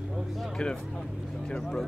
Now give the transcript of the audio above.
Could have broke.